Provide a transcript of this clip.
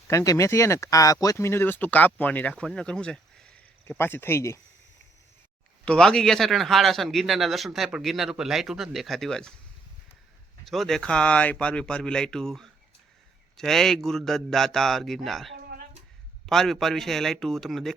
કારણ કે મેથી છે ને આ કોથમીરની બધી વસ્તુ કાપવાની રાખવાની, નકર શું છે કે પાછી થઈ જાય. તો વાગી ગયા છે ત્રણ 6:30, ગિરનારના દર્શન થાય, પણ ગિરનાર ઉપર લાઇટું નથી દેખાતી. આજ જો દેખાય પારવી પારવી લાઇટું. જય ગુરુદત્ત દાતાર ગિરનાર. પારવી પારવી છે લાઇટું તમને.